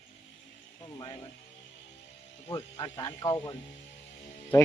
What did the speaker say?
ความหมายมันพูดอันศาลเก่าคน ใส่